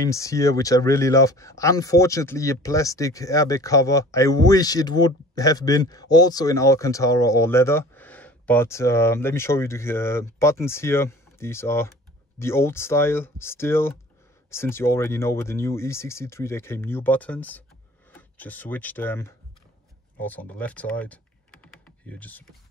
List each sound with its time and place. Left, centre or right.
0.0 s speech: centre